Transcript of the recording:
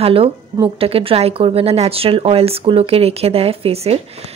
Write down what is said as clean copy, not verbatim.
ভালো, মুখটাকে ড্রাই করবে না, ন্যাচারাল অয়েলসগুলোকে রেখে দেয় ফেসের।